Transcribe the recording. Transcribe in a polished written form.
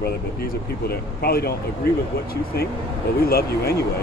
Brother, but these are people that probably don't agree with what you think, but we love you anyway.